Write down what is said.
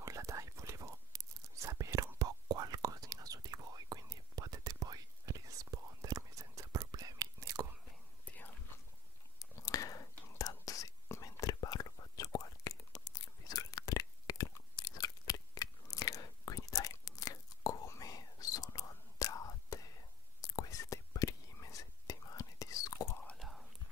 Nulla dai, volevo sapere un po' qualcosina su di voi, quindi potete poi rispondermi senza problemi nei commenti. Intanto sì, mentre parlo faccio qualche visual trigger, visual trigger. Quindi dai, come sono andate queste prime settimane di scuola?